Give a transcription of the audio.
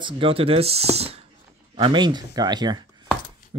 Let's go to this, our main guy here.